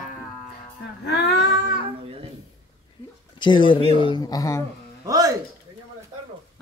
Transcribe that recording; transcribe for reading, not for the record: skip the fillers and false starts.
Ajá. Chirri, ajá. ¡Ay!